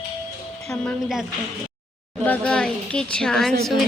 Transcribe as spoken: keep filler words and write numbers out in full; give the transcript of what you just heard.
थांबा, मी दाखवते. बघा, इतकी छान सुविधा.